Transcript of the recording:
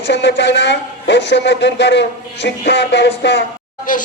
বৈষম্য চাই না, বৈষম্য দূর করো, শিক্ষার ব্যবস্থা।